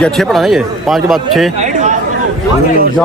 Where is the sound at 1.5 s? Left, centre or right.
Right.